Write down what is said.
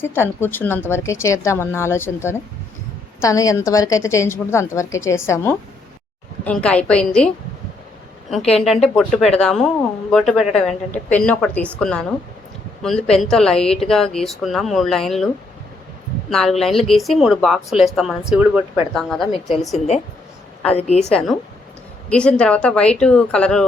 తను కూర్చున్నంత వరకే చేద్దామన్న ఆలోచనతోనే తను ఎంతవరకు అయితే చేయించుకుంటుందో అంతవరకే చేసాము. ఇంకా అయిపోయింది. ఇంకేంటంటే బొట్టు పెడదాము. బొట్టు పెట్టడం ఏంటంటే పెన్ను ఒకటి తీసుకున్నాను. ముందు పెన్తో లైట్గా గీసుకున్నాం. 3 లైన్లు 4 లైన్లు గీసి 3 బాక్సులు వేస్తాం మనం. శివుడు బొట్టు పెడతాం కదా, మీకు తెలిసిందే. అది గీసాను. గీసిన తర్వాత వైట్ కలరు.